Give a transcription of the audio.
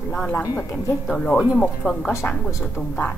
Lo lắng và cảm giác tội lỗi như một phần có sẵn của sự tồn tại.